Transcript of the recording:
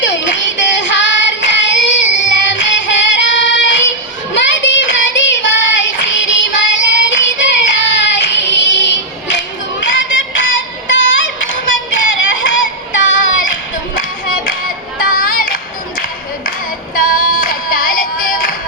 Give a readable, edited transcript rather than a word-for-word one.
ഇദ്ഹാർ നല്ല മെഹറായി മതി മതിവായി ചിരി മലരിതളായി. എങ്കും മതത്താൽ പൂമങ്കരഹത്താലെത്തും മഹബത്താലെത്തും ജഹബത്താൽ. തട്ടാലത്ത്.